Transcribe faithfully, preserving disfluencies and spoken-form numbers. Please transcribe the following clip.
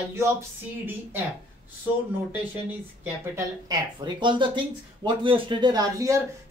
Value of C D F. So notation is capital F. Recall the things what we have studied earlier.